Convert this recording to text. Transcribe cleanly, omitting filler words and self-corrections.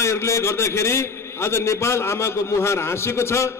गर्दाखेरि आज नेपाल आमाको मुहार हाँसेको छ।